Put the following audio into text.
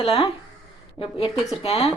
எடுத்து வச்சுருக்கேன்.